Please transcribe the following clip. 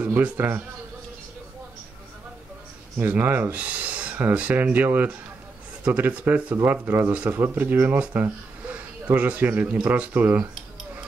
Быстро, не знаю, все время делают 135-120 градусов. Вот при 90 тоже сверлит непростую.